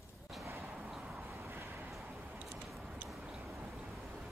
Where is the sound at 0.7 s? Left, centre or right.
Centre; by 1.9 s right.